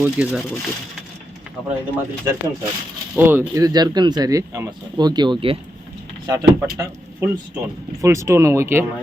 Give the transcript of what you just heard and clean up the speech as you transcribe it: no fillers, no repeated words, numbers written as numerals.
Okay sir, okay. அப்புறம் இது மாதிரி ஜர்க்கன் சார். ஓ, இது ஜர்க்கன் சாரி. ஆமாம் sir. Okay okay. Satin பட்டா, full stone. Full stone, okay. ஆமாம்.